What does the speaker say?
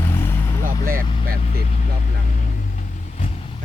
รอบแรก 80 รอบหลัง